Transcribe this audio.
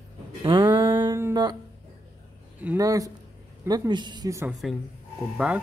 And next, let me see something. Go back.